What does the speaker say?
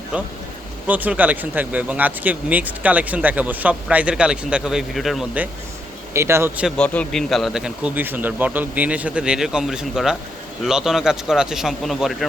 প্রচুর কালেকশন থাকবে এবং আজকে মিক্সড কালেকশন দেখাবো, সব প্রাইজের কালেকশন দেখাবো এই ভিডিওটার মধ্যে। এটা হচ্ছে bottle green colour, দেখেন খুবই সুন্দর। বটল গ্রিনের সাথে রেডের কম্বিনেশন করা, লতানো কাজ করা আছে সম্পূর্ণ বডিটার।